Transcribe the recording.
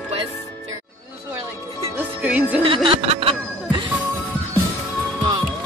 Western. This is where like the screens.